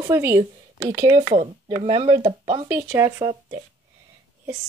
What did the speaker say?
Both of you, be careful. Remember the bumpy track up there. Yes.